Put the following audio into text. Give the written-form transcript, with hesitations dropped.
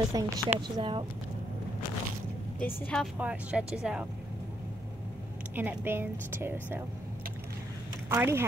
The thing stretches out. This is how far it stretches out. And it bends too, so. I already have.